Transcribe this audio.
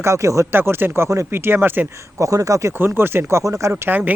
কাউকে হত্যা করছেন, কখনো পিটিয়ে মারছেন, কখনো কাউকে খুন করছেন, কখনো কারো ঠ্যাং ভেঙে।